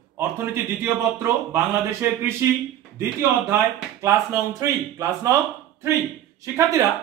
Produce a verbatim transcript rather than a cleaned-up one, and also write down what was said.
অর্থনীতি দ্বিতীয় পত্র, বাংলাদেশের কৃষি, দ্বিতীয় অধ্যায়, ক্লাস নং থ্রি, ক্লাস নং থ্রি। শিক্ষার্থীরা।